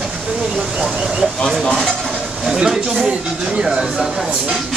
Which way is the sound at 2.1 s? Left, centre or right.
Centre.